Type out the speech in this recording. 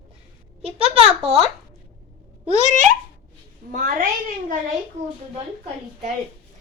இப்ப பார்ப்போம் இரு மறைவெண்களை கூட்டுதல் கழித்தல்.